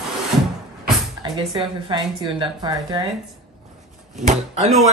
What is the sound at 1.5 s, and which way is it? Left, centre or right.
A woman's voice, centre.